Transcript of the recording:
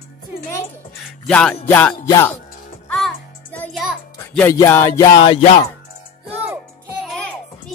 To make it. Yeah, yeah, yeah. Yeah, yeah. Yeah, yeah, yeah, yeah. Who cares?